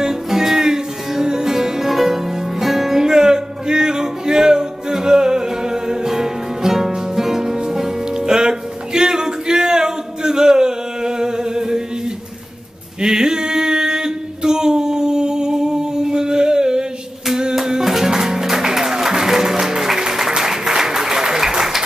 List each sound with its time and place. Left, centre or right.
0.0 s music: centre
3.0 s music: right
13.0 s a sound: right
17.6 s music: centre